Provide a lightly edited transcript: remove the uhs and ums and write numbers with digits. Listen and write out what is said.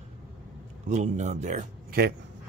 A little nub there. Okay.